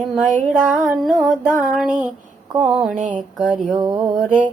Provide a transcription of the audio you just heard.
મૈડાનો દાણી કોણે કર્યો રે?